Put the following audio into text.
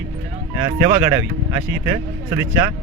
सेवा घडावी अशी इथं सदिच्छा.